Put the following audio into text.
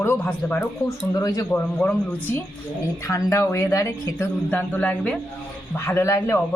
করেও ভাজতে পারো। খুব সুন্দর হয়েছে গরম গরম লুচি, এই ঠান্ডা ওয়েদারে খেতে দুর্দান্ত লাগবে। ভালো লাগলে।